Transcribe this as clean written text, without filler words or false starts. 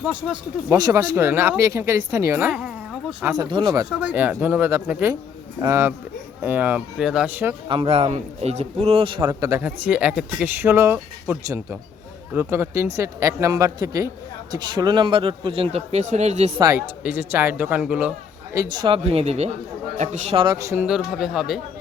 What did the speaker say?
বসবাস করতেছি। বসবাস করেন না? আপনি এখানকার স্থানীয় না? হ্যাঁ, অবশ্যই। আচ্ছা, ধন্যবাদ। সবাই। ধন্যবাদ আপনাকে। প্রিয় দর্শক, আমরা এই যে পুরো সড়কটা দেখাচ্ছি 1 থেকে 16 পর্যন্ত, রূপনগর টিন সেট 1 নাম্বার থেকে ঠিক 16 নাম্বার রোড পর্যন্ত পেছনের যে সাইট, এই যে চায়ের দোকানগুলো, এই সব ভেঙে দিবে। একটি সড়ক সুন্দরভাবে হবে।